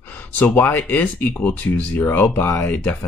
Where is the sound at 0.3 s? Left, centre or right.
Left.